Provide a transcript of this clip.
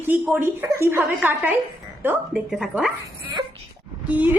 কি করি, কিভাবে কাটাই, তো দেখতে থাকো। হ্যাঁ, কি।